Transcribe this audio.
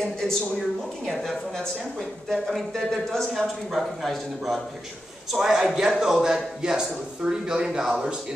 And so when you're looking at that from that standpoint, that does have to be recognized in the broad picture. So I get, though, that, yes, there were $30 billion in